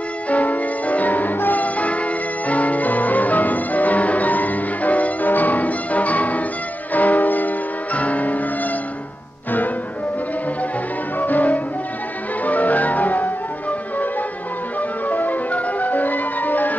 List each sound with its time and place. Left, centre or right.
0.3 s music: left
11.1 s music: left